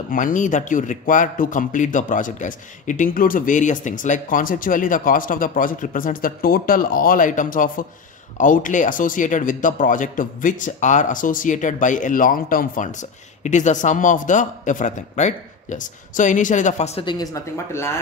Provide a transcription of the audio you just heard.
Money that you require to complete the project, guys. It includes various things like conceptually the cost of the project represents the total all items of outlay associated with the project which are associated by a long-term funds. It is the sum of the everything, right? Yes. So initially the first thing is nothing but land.